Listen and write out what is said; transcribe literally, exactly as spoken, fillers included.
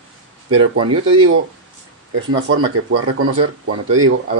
Pero cuando yo te digo, es una forma que puedes reconocer, cuando te digo, a